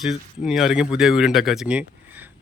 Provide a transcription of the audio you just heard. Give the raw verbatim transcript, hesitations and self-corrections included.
ഇനി ആരെങ്കിലും പുതിയ വീട് ഉണ്ടാക്കുക വെച്ചെങ്കിൽ.